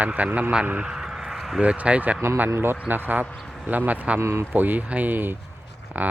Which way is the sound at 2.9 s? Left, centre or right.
Right.